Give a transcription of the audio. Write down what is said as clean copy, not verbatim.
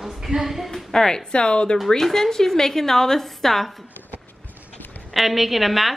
All right, so the reason she's making all this stuff and making a mess